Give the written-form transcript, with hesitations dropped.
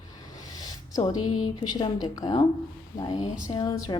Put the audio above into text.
그래서 어디 표시를 하면 될까요? 나의 sales.